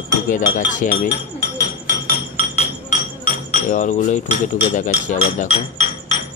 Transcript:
ঠুকে দেখাচ্ছি আমি, এই অলগুলোই ঠুকে ঠুকে দেখাচ্ছি আবার দেখো।